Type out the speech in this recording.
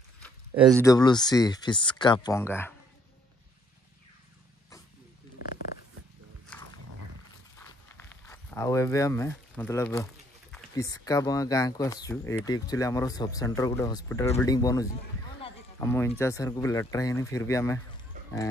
HWC Piska Panga. ଆଉ ଏବେ ଆମେ ମତଲବ ପିସ୍କାବଙ୍ଗା ଗାଁକୁ ଆସିଛୁ। ଏଇଠି ଆକ୍ଚୁଆଲି ଆମର ସବ୍ ସେଣ୍ଟର ଗୋଟେ ହସ୍ପିଟାଲ ବିଲ୍ଡିଂ ବନୁଛି। ଆମ ଇନଚାର୍ଜ ସାର୍ଙ୍କୁ ବି ଲେଟର୍ ହେଇନି, ଫିର୍ ବି ଆମେ।